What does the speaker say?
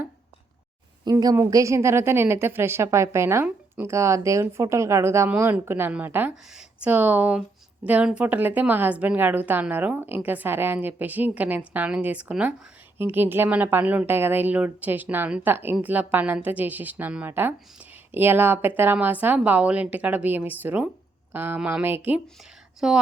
ఇంకా ముగ్గేసిన తర్వాత నేనైతే ఫ్రెష్ అప్ అయిపోయినా. ఇంకా దేవుని ఫోటోలు కడుగుదాము అనుకున్నాను అనమాట. సో దేవుని ఫోటోలు అయితే మా హస్బెండ్ అడుగుతా అన్నారు. ఇంకా సరే అని చెప్పేసి ఇంకా నేను స్నానం చేసుకున్నా. ఇంక ఇంట్లో ఏమైనా పనులు ఉంటాయి కదా, ఇల్లు చేసిన అంతా ఇంట్లో పని అంతా చేసేసిన అనమాట. ఇలా పెత్తరమాస బావోళ్ళ ఇంటికాడ బియ్యం ఇస్తారు మామయ్యకి. సో.